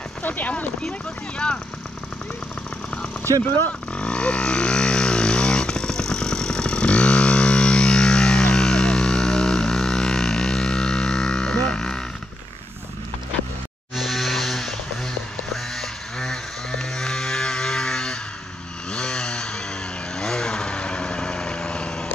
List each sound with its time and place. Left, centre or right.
0.2 s speech: left
3.9 s vehicle: centre
13.9 s chainsaw: centre
15.5 s livestock: centre
18.9 s chainsaw: centre
20.2 s vehicle: centre